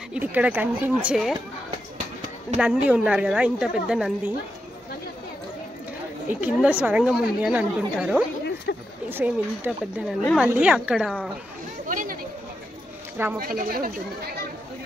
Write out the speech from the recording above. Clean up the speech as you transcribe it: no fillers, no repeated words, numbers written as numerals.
ఇది ఇక్కడ కనిపించే నంది ఉన్నారు కదా, ఇంత పెద్ద నంది, ఈ కింద స్వరంగం ఉంది అని అంటుంటారు. సేమ్ ఇంత పెద్ద నంది మళ్ళీ అక్కడ రామప్పలో కూడా ఉంటుంది.